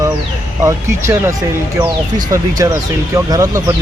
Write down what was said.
Kitchen असेल किंवा office furniture असेल किंवा घरातलं फर्निचर.